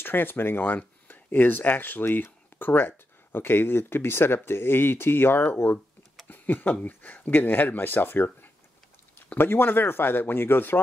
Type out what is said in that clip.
Transmitting on is actually correct. Okay, it could be set up to AETR or I'm getting ahead of myself here. But you want to verify that when you go